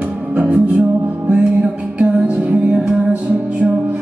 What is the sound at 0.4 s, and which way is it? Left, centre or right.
Music, right.